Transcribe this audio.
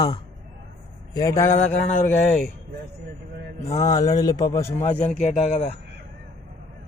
ಏಟಾಗದ ಕಣ ಅವ್ರಿಗೆ. ಹಾಂ, ಅಲ್ಲಿ ಪಾಪ ಸುಮಾರು ಜನಕ್ಕೆ ಏಟಾಗದ.